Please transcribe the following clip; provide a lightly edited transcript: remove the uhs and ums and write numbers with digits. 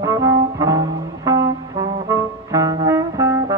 (no speech)